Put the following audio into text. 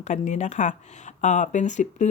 กันนี้นะคะ เป็น10